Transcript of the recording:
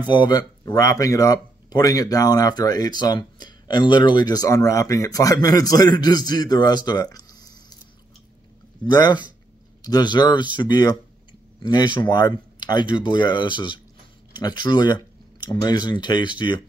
Of it, wrapping it up, putting it down after I ate some, and literally just unwrapping it 5 minutes later just to eat the rest of it. This deserves to be nationwide. I do believe that this is a truly amazing, tasty.